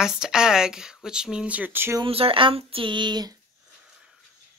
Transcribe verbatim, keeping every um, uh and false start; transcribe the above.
Last egg, which means your tombs are empty.